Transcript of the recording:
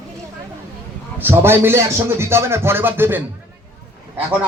সবাই মিলে একসঙ্গে দিতে হবে না, পরের বার দেবেন। এখন।